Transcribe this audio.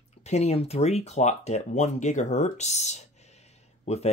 Pentium 3 clocked at 1 gigahertz with